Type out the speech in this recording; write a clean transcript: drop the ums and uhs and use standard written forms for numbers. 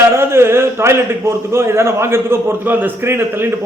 யாராவது டாய்லெட்டுக்கு போறதுக்கோ ஏதாவது வாங்குறதுக்கோ போறதுக்கோ அந்த ஸ்கிரீனை தள்ளிட்டு.